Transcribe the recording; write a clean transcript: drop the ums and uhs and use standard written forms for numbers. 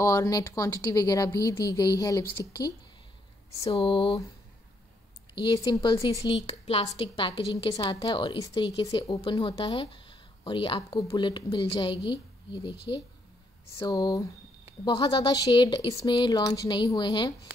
और net quantity वगैरह भी दी गई है लिपस्टिक की। सो ये सिंपल सी sleek plastic packaging के साथ है और इस तरीके से ओपन होता है और ये आपको बुलेट मिल जाएगी, ये देखिए। सो बहुत ज़्यादा शेड इसमें लॉन्च नहीं हुए हैं।